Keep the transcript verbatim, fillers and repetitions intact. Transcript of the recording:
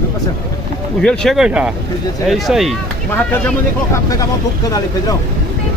O gelo chega já. É isso aí. Mas até já mandei colocar, pegar um pouco de cana ali, Pedrão.